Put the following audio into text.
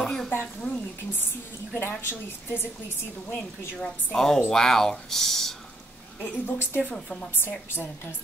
Go to your back room, you can actually physically see the wind because you're upstairs. Oh, wow. It looks different from upstairs than it does.